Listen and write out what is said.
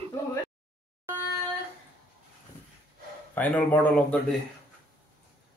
Final bottle of the day.